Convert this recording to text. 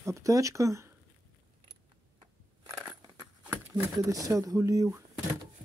Аптечка на 50 голів.